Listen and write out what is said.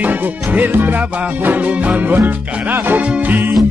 El trabajo lo mando al carajo. Y